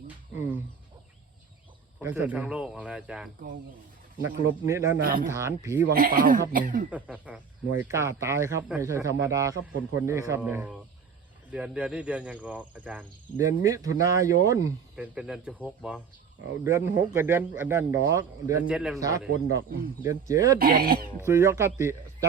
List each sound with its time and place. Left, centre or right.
0.3 s a sound: centre
2.0 s speech: centre
4.6 s speech: centre
5.0 s speech: right
5.3 s speech: centre
5.9 s speech: right
6.9 s speech: centre
18.9 s speech: centre
20.6 s speech: right
21.2 s speech: centre